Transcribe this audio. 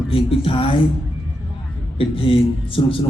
เพลงปิดท้าย เป็นเพลงสนุก